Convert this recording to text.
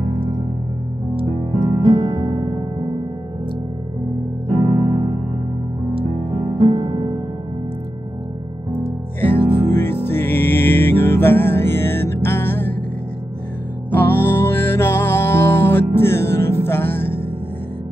Everything of I and I, all in all identify.